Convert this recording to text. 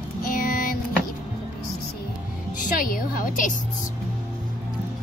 And let me eat another piece to show you how it tastes.